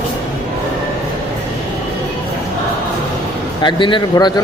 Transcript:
একদিনের ঘোরার জন্য।